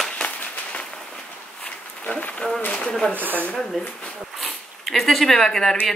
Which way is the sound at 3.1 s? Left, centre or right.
Right.